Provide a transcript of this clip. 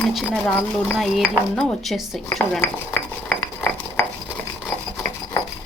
చిన్న చిన్న రాళ్ళు ఉన్నా ఏది ఉన్నా వచ్చేస్తాయి చూడండి.